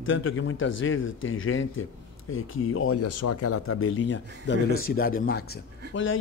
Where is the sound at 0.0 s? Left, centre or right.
Left.